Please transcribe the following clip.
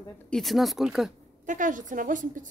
И цена сколько? Такая же цена, 8500.